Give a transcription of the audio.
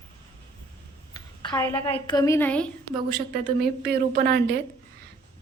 खायला काय कमी नाही, बघू शकता तुम्ही, पेरू पण आणलेत.